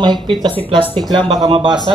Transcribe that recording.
Mahigpit kasi plastic lang, baka mabasag.